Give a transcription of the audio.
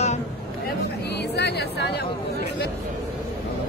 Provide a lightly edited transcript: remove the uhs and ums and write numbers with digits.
Evo ga, i zadnja Sanja.